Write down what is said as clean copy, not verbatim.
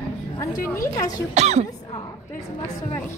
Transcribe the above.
Underneath, as you pull this off, there's a muscle right